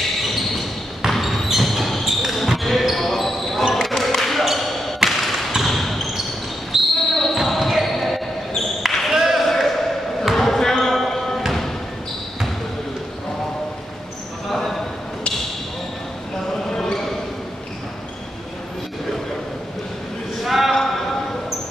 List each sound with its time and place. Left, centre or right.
1.1 s basketball bounce: centre
5.0 s thump: centre
5.7 s basketball bounce: centre
6.7 s basketball bounce: centre
7.2 s basketball bounce: centre
9.1 s basketball bounce: centre
14.5 s a sound: centre
16.5 s basketball bounce: centre
20.4 s a sound: centre
20.7 s a sound: centre